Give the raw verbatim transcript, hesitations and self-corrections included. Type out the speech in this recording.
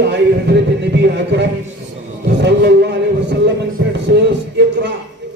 आई हजरत नबी अकरम सल्लल्लाहु अलैहि वसल्लम पे सह इकरा।